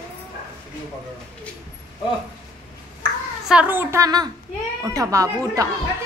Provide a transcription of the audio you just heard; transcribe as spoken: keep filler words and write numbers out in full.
सरू उठा ना, उठा बाबू उठा।